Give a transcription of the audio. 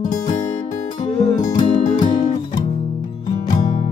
Purple rain.